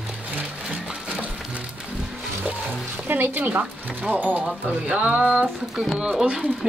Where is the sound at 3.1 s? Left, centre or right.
Right.